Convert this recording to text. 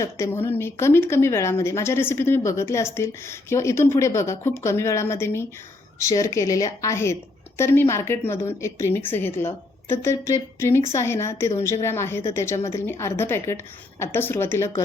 शकते. म्हणून मी कमीत कमी वेळामध्ये माझ्या रेसिपी तुम्ही बघितल्या असतील किंवा इथून पुढे बघा, खूप कमी वेळामध्ये मी शेअर केलेल्या आहेत. तर मी मार्केटमधून एक प्रीमिक्स घेतलं, तर ते प्रीमिक्स आहे ना, ते 200 ग्रॅम आहे. तर त्याच्यामधील मी अर्ध पॅकेट आत्ता सुरुवातीला.